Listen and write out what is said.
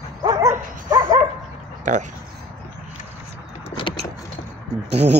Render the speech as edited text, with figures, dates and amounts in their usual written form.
Давай.